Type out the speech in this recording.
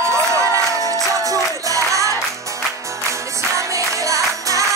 Szeretni csak úgy lehet, és remélem.